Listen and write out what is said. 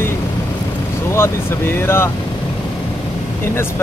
صبح دی سویر آ۔ ایہنے۔